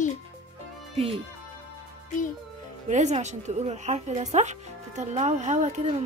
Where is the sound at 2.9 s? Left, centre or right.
Centre.